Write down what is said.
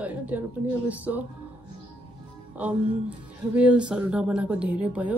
होइन। त्योहरू पनि अब यसो रिल्सहरू नबनाएको धेरै भयो।